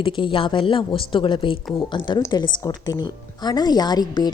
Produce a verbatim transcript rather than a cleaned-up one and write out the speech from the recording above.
ಇದಕ್ಕೆ ಯಾವೆಲ್ಲ ವಸ್ತುಗಳು ಬೇಕು ಅಂತಲೂ ತಿಳಿಸ್ಕೊಡ್ತೀನಿ. ಹಣ ಯಾರಿಗೆ ಬೇಡ?